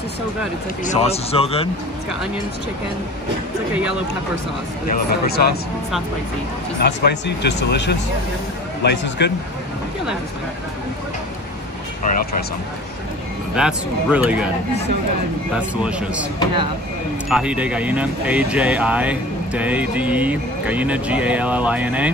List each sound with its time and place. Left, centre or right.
0.8 s speech: centre
4.8 s speech: left
6.8 s speech: left
12.0 s speech: left
13.6 s speech: centre
15.8 s speech: centre
17.3 s speech: centre